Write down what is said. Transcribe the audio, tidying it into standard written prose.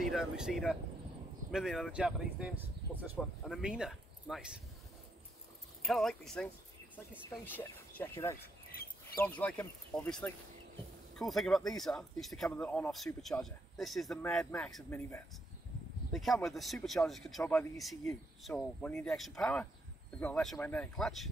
Lucida, million other Japanese names. What's this one? An Amina. Nice. Kind of like these things. It's like a spaceship. Check it out. Dogs like them, obviously. Cool thing about these are, they used to come with an on-off supercharger. This is the Mad Max of minivans. They come with the superchargers controlled by the ECU. So when you need extra power, they've got an electromagnetic clutch.